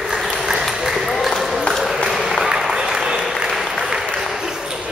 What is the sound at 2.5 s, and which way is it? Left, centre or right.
Applause, centre.